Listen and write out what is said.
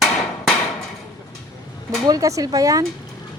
Bubulkasil pa yan.